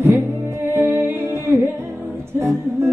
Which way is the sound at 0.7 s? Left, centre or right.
Right.